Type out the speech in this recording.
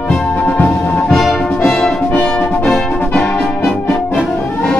(no speech)